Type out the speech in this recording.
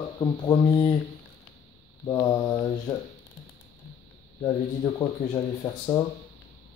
Comme promis, bah, j'avais dit de quoi que j'allais faire ça.